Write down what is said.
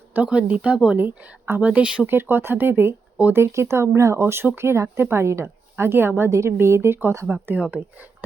তখন দীপা বলে, আমাদের সুখের কথা ভেবে ওদেরকে তো আমরা অসুখে রাখতে পারি না, আগে আমাদের মেয়েদের কথা ভাবতে হবে।